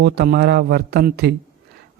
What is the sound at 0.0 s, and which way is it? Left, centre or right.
Speech, right.